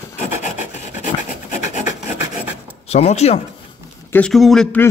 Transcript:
Sans mentir. Qu'est-ce que vous voulez de plus?